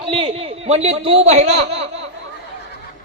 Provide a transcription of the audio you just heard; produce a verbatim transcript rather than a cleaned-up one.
उठली, म्हणली, तू बहिरा.